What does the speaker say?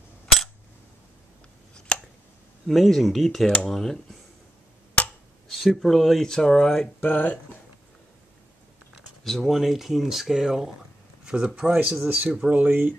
Amazing detail on it. Super Elite's alright, but it's a 1/18 scale. For the price of the Super Elite,